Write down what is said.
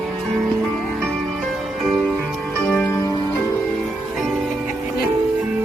(no speech)